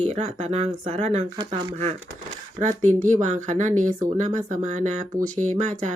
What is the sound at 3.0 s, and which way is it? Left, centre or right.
Speech, right.